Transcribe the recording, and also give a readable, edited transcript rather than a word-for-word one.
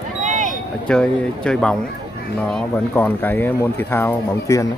Chơi bóng, nó vẫn còn cái môn thể thao bóng chuyền đấy.